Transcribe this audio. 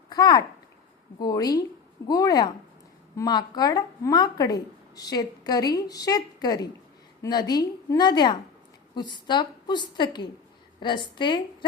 खाट, गोळी गोळ्या, माकड माकडे, शेतकरी शेतकरी, नदी नद्या, पुस्तक पुस्तके, रस्ते.